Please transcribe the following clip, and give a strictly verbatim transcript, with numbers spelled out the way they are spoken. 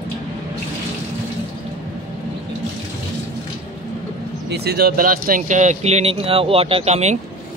This is a ballast tank uh, cleaning uh, water coming.